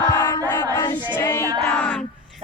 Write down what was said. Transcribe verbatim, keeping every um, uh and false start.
తపశ్చైతాన్.